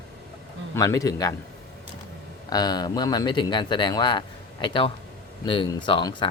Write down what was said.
มันไม่ถึงกัน เมื่อมันไม่ถึงกันแสดงว่าไอ้เจ้า 1 2